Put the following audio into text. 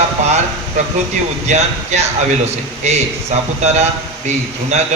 Park પ્રકૃતિ ઉદ્યાન ક્યાં આવેલો છે? એ સાપુતારા, બી જુનાગઢ.